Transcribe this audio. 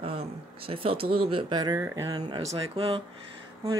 So I felt a little bit better, and I was like, well, I want